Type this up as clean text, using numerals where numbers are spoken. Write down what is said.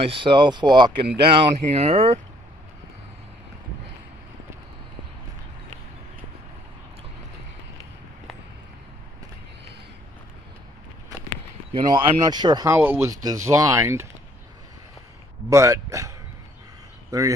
Myself walking down here. You know, I'm not sure how it was designed, but there you